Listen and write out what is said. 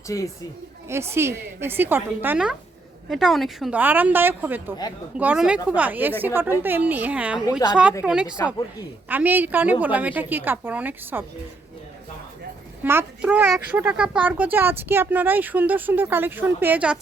AC. AC cotton, তাই না? এটা অনেক সুন্দর, আরামদায়ক হবে তো গরমে খুব। এসি কটন তো এমনি, হ্যাঁ, ওই সফট, অনেক সফট। আমি এই কারণে বললাম এটা কি কাপড়, অনেক সফট। মাত্র 100 টাকা পার গজে আজকে আপনারা এই সুন্দর সুন্দর কালেকশন পেয়ে যাচ্ছেন।